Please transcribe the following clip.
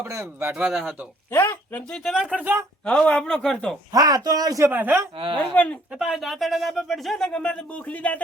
આપણે વાટવા તા હતો. હે રમતું, તમારો ખર્ચો? હવે આપણો ખર્ચો. હા, તો આવશે પાછા. હા. બરોબર ને? તો પાછા દાંતડા લાવવા પડશે ને, કે અમારે તો બોખલી દાંતડા.